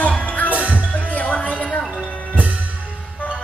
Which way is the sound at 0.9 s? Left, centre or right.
Left.